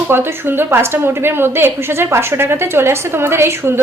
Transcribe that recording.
কত সুন্দর পাঁচটা মোটিভের মধ্যে 21,500 টাকাতে চলে আসছে তোমাদের এই সুন্দর।